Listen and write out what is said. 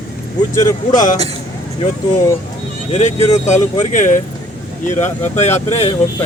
ಪೂಜ್ಯರು ಕೂಡ ಇವತ್ತು ಹಿರೇಕೆರೂರು ತಾಲೂಕುವರೆಗೆ ಈ ರಥಯಾತ್ರೆ ಹೋಗ್ತಾ.